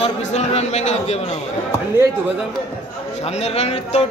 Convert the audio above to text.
আমার পিছনের রান ভেঙে দিতে হবে না, আমার নেই তো বাজান। সামনের রানের তো।